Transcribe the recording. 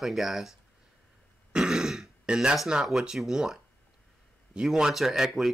Guys. And that's not what you want. You want your equity.